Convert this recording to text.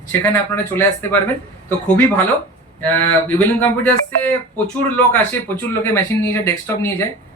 সেখানে আপনারা চলে আসতে পারবেন। তো খুবই ভালো। ইভিলিন কম্পিউটার্সে প্রচুর লোক আসে, প্রচুর লোকে মেশিন নিয়ে যায়, ডেস্কটপ নিয়ে যায়।